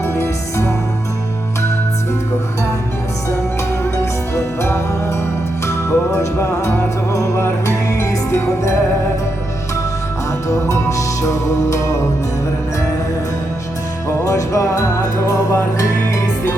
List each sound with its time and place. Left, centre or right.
0.0 s music: left
4.4 s music: left
10.5 s music: left
14.3 s music: left